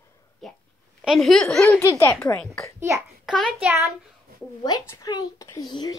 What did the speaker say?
Yeah. And who did that prank? Yeah. Comment down which prank you